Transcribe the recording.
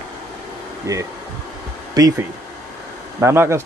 Yeah. Beefy. Now I'm not going to